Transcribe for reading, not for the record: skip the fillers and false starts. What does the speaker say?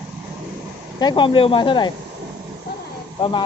ใช้ความเร็วมาเท่าไหร่ ประมาณ